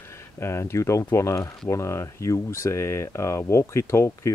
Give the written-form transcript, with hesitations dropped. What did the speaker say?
And you don't wanna use a walkie-talkie.